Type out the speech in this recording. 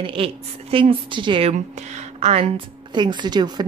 It's things to do and things to do for